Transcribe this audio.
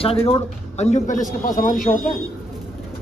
शादी road Anjum palace के पास हमारी शॉप है।